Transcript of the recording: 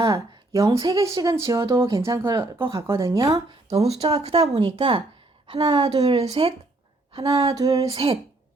0 3개씩은 지워도 괜찮을 것 같거든요. 너무 숫자가 크다 보니까 하나, 둘, 셋, 하나, 둘, 셋.